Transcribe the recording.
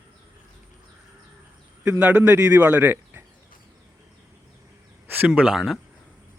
ഇത് നടുന്ന രീതി വളരെ സിമ്പിളാണ്.